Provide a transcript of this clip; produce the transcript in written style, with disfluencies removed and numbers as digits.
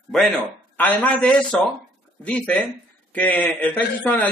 Bueno, además de eso, dice que el Tai Chi Chuan.